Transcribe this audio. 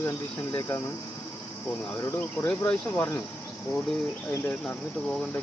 കണ്ടീഷനിലേക്കാണ് പോകുന്നത്. അവരോട് കുറേ പ്രാവശ്യം പറഞ്ഞു, റോഡ് അതിന്റെ നടന്നിട്ട് പോകേണ്ട.